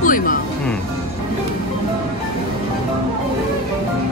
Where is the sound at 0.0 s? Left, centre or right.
Left.